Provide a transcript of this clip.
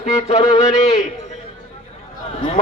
चालू झाली.